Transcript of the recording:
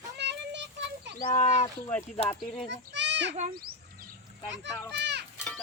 લા, તું અહીંથી દાતી રહે છે. શું કામ? કંટાળો.